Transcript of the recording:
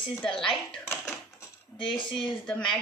This is the light. This is the